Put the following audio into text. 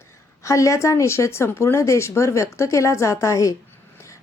हल्ल्याचा निषेध संपूर्ण देशभर व्यक्त केला जात आहे.